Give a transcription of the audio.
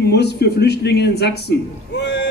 Muss für Flüchtlinge in Sachsen.